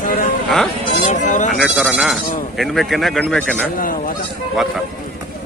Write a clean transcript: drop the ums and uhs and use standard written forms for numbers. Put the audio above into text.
12,000ನಾ? ಹೆಣ್ಣು ಮೇಕೆನಾ ಗಂಡು ಮೇಕೆನಾ? ವಾತ.